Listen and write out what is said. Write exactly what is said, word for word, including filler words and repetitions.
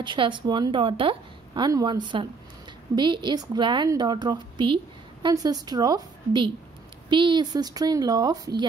H has one daughter and one son. B is granddaughter of P and sister of D. P is sister-in-law of